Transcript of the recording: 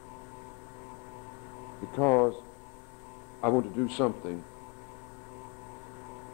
Because I want to do something.